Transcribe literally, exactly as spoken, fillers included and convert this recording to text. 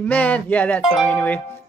Man. Yeah, that song anyway.